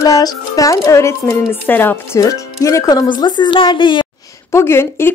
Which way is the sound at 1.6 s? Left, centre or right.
Left.